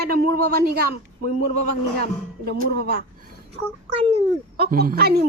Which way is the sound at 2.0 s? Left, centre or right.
Right.